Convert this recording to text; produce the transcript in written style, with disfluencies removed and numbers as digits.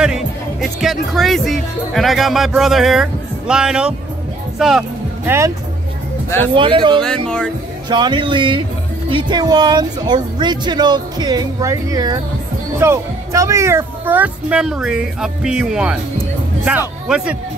It's getting crazy, and I got my brother here, Lionel. So, and the one and only Johnny Lee, Itaewon's original king right here. So, tell me your first memory of B1. Now, was it